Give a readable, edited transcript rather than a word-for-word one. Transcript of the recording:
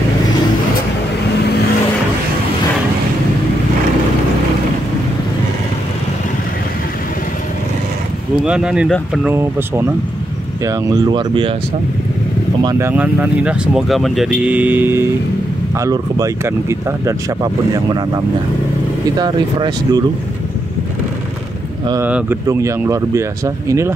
Bunga nan indah penuh pesona yang luar biasa. Pemandangan nan indah semoga menjadi alur kebaikan kita dan siapapun yang menanamnya. Kita refresh dulu gedung yang luar biasa. Inilah.